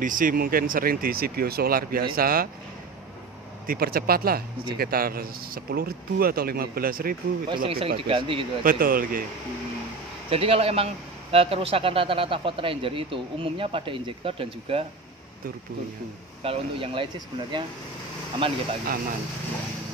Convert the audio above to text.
Kondisi mungkin sering diisi biosolar biasa, dipercepat lah sekitar 10.000 atau 15.000 itu lebih bagus. sering-sering Diganti gitu aja. Betul, gitu. Jadi kalau emang kerusakan rata-rata Ford Ranger itu umumnya pada injektor dan juga turbonya. Turbo. Kalau untuk yang lain sih sebenarnya aman ya Pak? Aman.